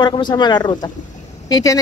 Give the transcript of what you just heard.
Cómo se llama la ruta. Y tiene